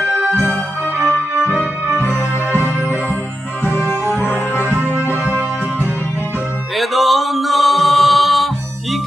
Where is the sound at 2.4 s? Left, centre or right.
Right.